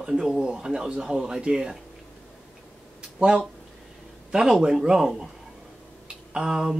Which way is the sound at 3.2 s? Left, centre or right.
Centre.